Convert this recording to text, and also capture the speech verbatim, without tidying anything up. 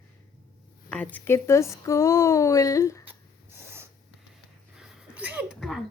আজকে তো স্কুল। শীতকাল।